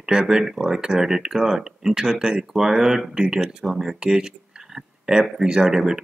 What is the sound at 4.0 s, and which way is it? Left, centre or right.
Speech, right.